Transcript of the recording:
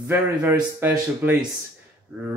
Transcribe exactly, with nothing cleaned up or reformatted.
Very, very special place.